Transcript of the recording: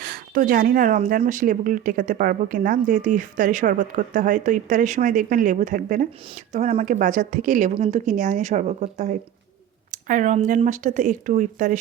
তো জানি না রমজান মাসে লেবুগুলো টেকাতে পারবো কি না, যেহেতু ইফতারে শরবত করতে হয়। তো ইফতারের সময় দেখবেন লেবু থাকবে না, তখন আমাকে বাজার থেকে লেবু কিন্তু কিনে আনে শরবত করতে হয়। আর রমজান মাসটাতে একটু ইফতারের।